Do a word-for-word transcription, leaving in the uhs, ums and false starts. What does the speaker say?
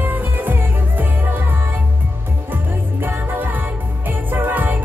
지금 still alive. 바로 이 순간 alive. It's alright.